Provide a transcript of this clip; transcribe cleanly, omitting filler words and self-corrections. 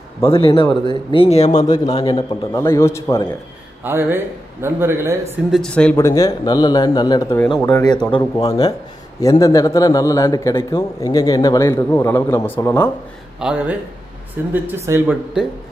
பதில் என்ன வருது? நீங்கள் ஏமாந்ததுக்கு நாங்கள் என்ன பண்ணுறோம்? நல்லா யோசிச்சு பாருங்கள். ஆகவே நண்பர்களே, சிந்திச்சு செயல்படுங்க. நல்ல லேண்ட் நல்ல இடத்த வேணும் உடனடியாக தொடர்புக்கு வாங்க. எந்தெந்த இடத்துல நல்ல லேண்டு கிடைக்கும், எங்கெங்கே என்ன விலையில் இருக்குன்னு ஓரளவுக்கு நம்ம சொல்லலாம். ஆகவே சிந்திச்சு செயல்பட்டு.